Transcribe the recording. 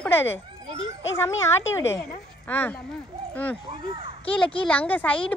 கூடாது. ஏய் சாமி, ஆட்டி விடு. ஆ ம், கீழே கீழே அங்கே சைடு.